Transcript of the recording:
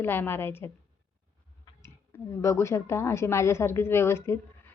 शिलाई मारायच्यात. बघू शकता, अशी माझ्यासारखीच व्यवस्थित.